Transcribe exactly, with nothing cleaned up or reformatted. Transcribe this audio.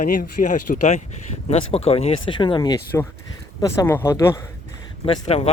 Przyjechać tutaj na spokojnie, jesteśmy na miejscu, do samochodu, bez tramwaju.